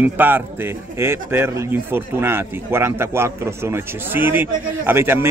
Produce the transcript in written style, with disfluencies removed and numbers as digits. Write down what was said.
In parte è per gli infortunati, 44 sono eccessivi, avete a me.